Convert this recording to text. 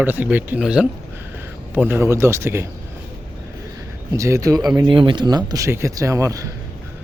থাকবে একটি নৌযান পন্টুন নম্বর 10 থেকে। যেহেতু আমি নিয়মিত না, তো সেই ক্ষেত্রে আমার